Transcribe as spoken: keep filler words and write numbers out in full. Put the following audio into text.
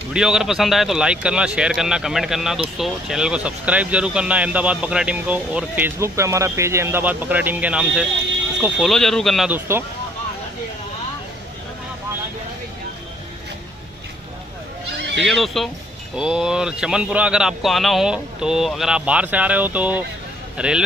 Video अगर पसंद आए तो लाइक करना, शेयर करना, कमेंट करना दोस्तों। चैनल को सब्सक्राइब जरूर करना अहमदाबाद बकरा टीम को, और फेसबुक पे हमारा पेज है अहमदाबाद बकरा टीम के नाम से, उसको फॉलो जरूर करना दोस्तों। ठीक है दोस्तों। और चमनपुरा अगर आपको आना हो तो, अगर आप बाहर से आ रहे हो तो रेलवे।